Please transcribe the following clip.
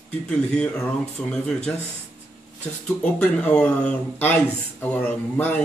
People here around from everywhere, just to open our eyes, our mind.